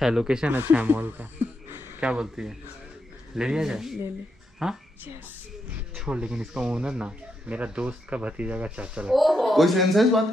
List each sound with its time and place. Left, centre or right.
0.0 s speech: centre
0.7 s speech: right
2.0 s speech: centre
5.9 s speech: right
9.1 s a man's voice: centre